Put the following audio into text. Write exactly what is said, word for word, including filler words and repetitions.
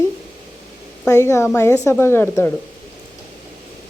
పైగా మయసభ కడతాడు.